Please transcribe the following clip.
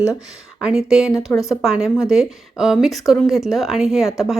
आणि ते ना थोडंसं पाण्यामध्ये मिक्स करून घेतलं आणि हे आता.